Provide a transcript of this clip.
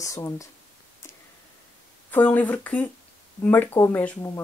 Sund. Foi um livro que marcou mesmo o meu